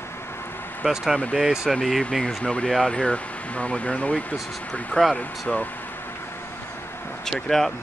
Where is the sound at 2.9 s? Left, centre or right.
Left.